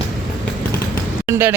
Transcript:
ரெண்டு.